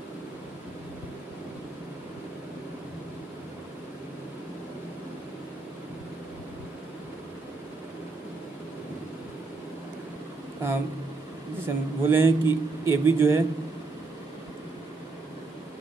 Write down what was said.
हम जैसे हम बोले हैं कि AB जो है।